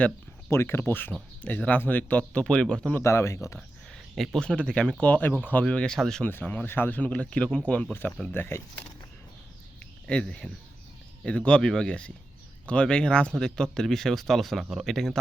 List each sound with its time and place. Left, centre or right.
0.5 s speech: left; by 2.9 s centre
3.0 s speech: left
4.1 s speech: centre
4.4 s speech: centre
5.6 s speech: centre
6.2 s speech: left
8.3 s speech: left
10.1 s speech: centre